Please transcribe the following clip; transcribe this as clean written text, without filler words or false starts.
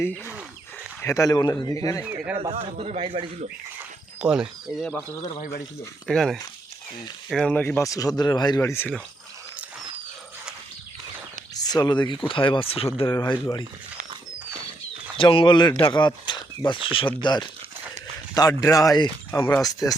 হেতালি বনের দিকে। এখানে বাচ্চা সর্দারের ভাইয়ের বাড়ি ছিল। কনে? এই জায়গায় বাচ্চা সর্দারের ভাইয়ের বাড়ি ছিল। এখানে এখানে নাকি বাস্তু সর্দারের ভাইয়ের বাড়ি ছিল। চলো দেখি কোথায় বাস্তু সর্দারের ভাইয়ের বাড়ি। জঙ্গলের ডাকাত বাস্তু সর্দার, তার ড্রায় আমরা আস্তে আস্তে।